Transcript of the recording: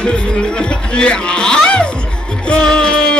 Ja.